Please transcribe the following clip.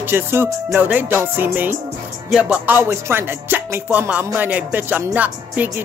Bitches who? No, they don't see me. Yeah, but always trying to check me for my money, bitch. I'm not Biggie.